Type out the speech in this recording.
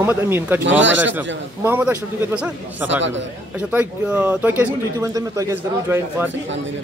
محمد امیٖن کَتہِ چھُ؟ محمد اشرف۔ محمد اشرف، تُہۍ کَتہِ بسان؟ صفا کدل۔ اچھا، تۄہہِ کیٛازِ، تُہۍ تہِ ؤنۍتو مےٚ، تۄہہِ کیٛازِ کٔروٕ جویِن پارٹی؟